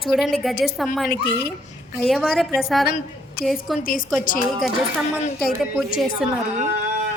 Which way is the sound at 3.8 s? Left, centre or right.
Left.